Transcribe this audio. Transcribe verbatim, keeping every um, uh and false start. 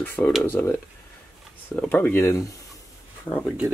Photos of it. So probably get in, probably get